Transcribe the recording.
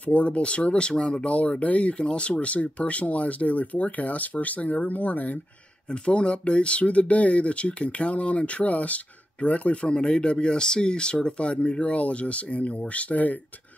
Affordable service around $1 a day. You can also receive personalized daily forecasts first thing every morning and phone updates through the day that you can count on and trust directly from an AWSC certified meteorologist in your state.